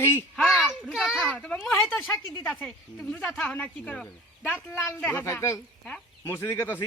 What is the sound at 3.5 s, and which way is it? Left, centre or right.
Speech, centre.